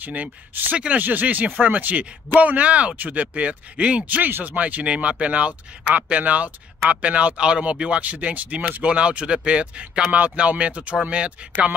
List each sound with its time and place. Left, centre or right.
0.0 s speech: right
1.0 s speech: right